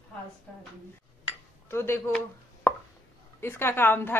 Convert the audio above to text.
Fast आदमी। तो देखो इसका काम था।